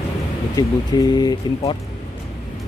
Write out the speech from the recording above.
Butik-butik import.